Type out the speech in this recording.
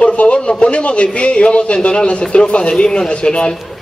Por favor, nos ponemos de pie y vamos a entonar las estrofas del himno nacional.